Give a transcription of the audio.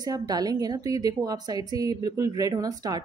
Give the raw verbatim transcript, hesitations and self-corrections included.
आप डालेंगे ना तो ये देखो आप साइड से ये बिल्कुल रेड होना स्टार्ट।